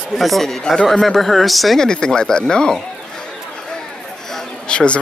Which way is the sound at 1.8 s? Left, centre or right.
Centre.